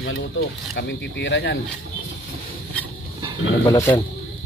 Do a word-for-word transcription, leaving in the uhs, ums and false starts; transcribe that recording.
Maluto. Kaming titira niyan. Ano balatan?